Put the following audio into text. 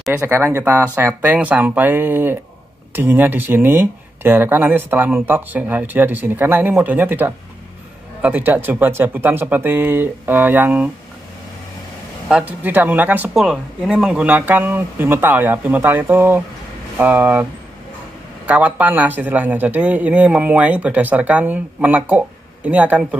Oke, sekarang kita setting sampai dinginnya di sini. Diharapkan nanti setelah mentok dia di sini. Karena ini modelnya tidak coba jabutan seperti yang tidak menggunakan sepul. Ini menggunakan bimetal ya. Bimetal itu kawat panas istilahnya. Jadi ini memuai berdasarkan menekuk. Ini akan